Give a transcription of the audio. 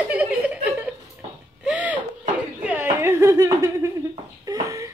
Kayo.